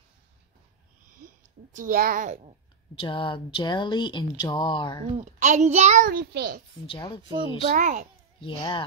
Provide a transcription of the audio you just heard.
Jug. Jug, jelly, and jar. And jellyfish. And jellyfish. For butt. Yeah.